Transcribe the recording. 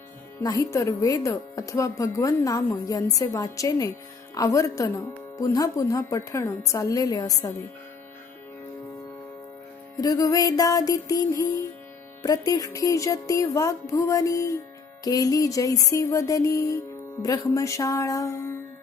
नाहीतर वेद अथवा भगवन नाम यांचे वाचेने आवर्तन, पुन्हा पुन्हा पठण चाललेले असावे. ऋग्वेदादि तिन्ही प्रतिष्ठिजती वाग्भुवनी, केली जैसी वदनी ब्रह्मशाळा.